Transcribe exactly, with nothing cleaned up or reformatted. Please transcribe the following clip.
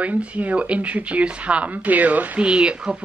Going to introduce Ham to the couple.